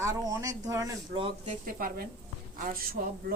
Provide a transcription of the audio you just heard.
আরও অনেক ধরনের ব্লগ দেখতে পারবেন। আর সব ব্লগ।